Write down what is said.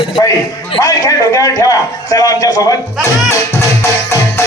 बाई, मार घ्या, डोक्यावर ठेवा, चला आमच्या सोबत.